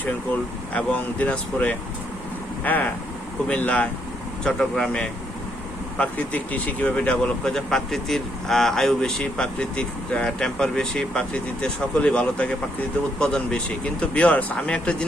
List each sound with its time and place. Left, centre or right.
0.7 s speech: centre
4.4 s speech: centre
6.0 s speech: left